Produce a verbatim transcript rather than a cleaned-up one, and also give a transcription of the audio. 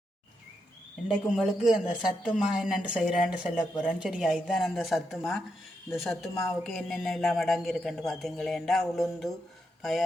இன்றைக்கு உங்களுக்கு அந்த சத்துமா என்னென்னு செய்கிறேன்னு சொல்ல போகிறேன், சரியா? இதுதான் அந்த சத்துமா. இந்த சத்துமாவுக்கு என்னென்ன எல்லாம் அடங்கி இருக்குன்னு பார்த்தீங்களேண்டா, உளுந்து, பய.